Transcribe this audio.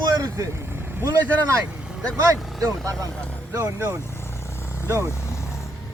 রয়েছে, ভুল হয়েছে না নাই? দেখ ভাই, দেখুন দেখুন দেখুন দেখুন।